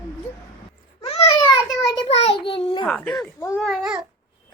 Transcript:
हा, देते.